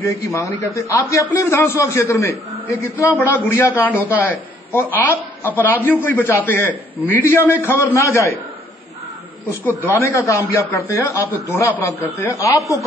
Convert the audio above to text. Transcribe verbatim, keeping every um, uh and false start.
की मांग नहीं करते। आपके अपने विधानसभा क्षेत्र में एक इतना बड़ा गुड़िया कांड होता है और आप अपराधियों को ही बचाते हैं, मीडिया में खबर ना जाए उसको दबाने का काम भी आप करते हैं। आप तो दोहरा अपराध करते हैं। आपको।